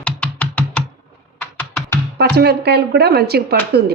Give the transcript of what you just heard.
పచ్చిమిరపకాయలు కూడా మంచిగా పడుతుంది.